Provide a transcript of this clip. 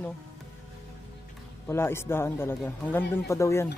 No? Palaisdaan talaga. Hanggang dun pa daw yan.